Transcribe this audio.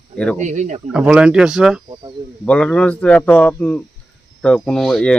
এরকম। আর ভলান্টিয়ার্সরা? বলার এত তো কোনো ইয়ে।